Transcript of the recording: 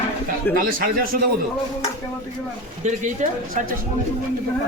তাহলে 450 দেবো তো। 1.5 কেজিতে 450।